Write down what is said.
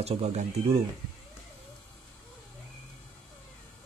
Coba ganti dulu.